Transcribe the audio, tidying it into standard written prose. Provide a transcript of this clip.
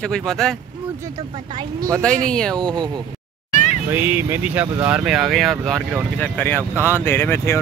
कुछ पता है? मुझे तो पता ही नहीं। पता ही नहीं है। ओ हो। भाई मेहंदी शाह बाज़ार में आ गए हैं और बाज़ार की रौनक चेक करें। आप कहाँ अंधेरे में थे।